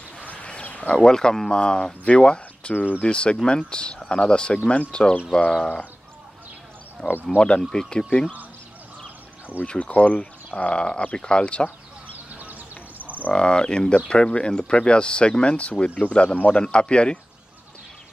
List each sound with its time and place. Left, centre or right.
0.4 s a sound: left
0.8 s speech: centre
2.7 s speech: left
3.0 s speech: left
7.2 s speech: left
9.7 s speech: left
12.4 s a sound: right
13.3 s a man's voice: left